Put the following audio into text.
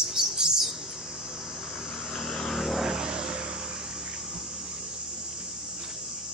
(no speech)